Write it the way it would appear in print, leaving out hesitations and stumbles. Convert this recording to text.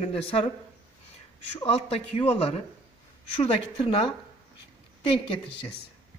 Sarıp şu alttaki yuvaları şuradaki tırnağa denk getireceğiz.